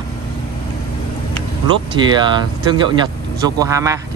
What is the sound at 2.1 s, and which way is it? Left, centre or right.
Speech, centre.